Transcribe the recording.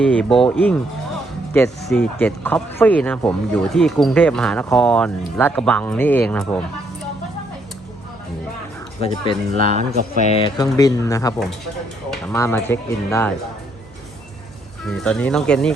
Boeing 747 Coffee นะผมอยู่ที่กรุงเทพมหานครลาดกระบังนี่เองนะผม นี่ก็จะเป็นร้านกาแฟเครื่องบินนะครับผม สามารถมาเช็คอินได้ นี่ตอนนี้น้องเกนนี่